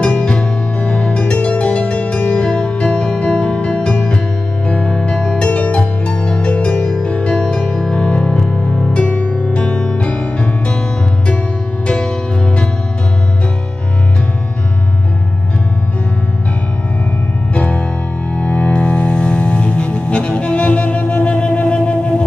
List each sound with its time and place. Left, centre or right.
0.0 s music: left
5.5 s music: left
17.6 s music: left